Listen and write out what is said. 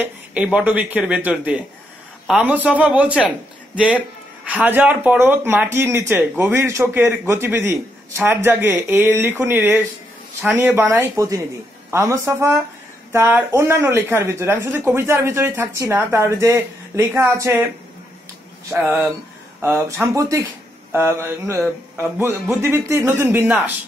এই বটবৃক্ষের ভেতর দিয়ে। আহমদ ছফা বলছেন যে হাজার পরত মাটির নিচে গভীর শোকের গতিবিধি সাত জাগে এই লিখনি রেশ সানিয়ে বানাই প্রতিনিধি। আহমদ ছফা তার অন্যান্য লেখার ভিতরে, আমি শুধু কবিতার ভিতরে থাকছি না, তার যে লেখা আছে সাম্প্রতিক বুদ্ধিবৃত্তির নতুন বিন্যাস।